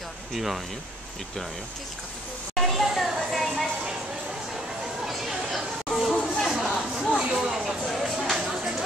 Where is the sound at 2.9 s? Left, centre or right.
Centre.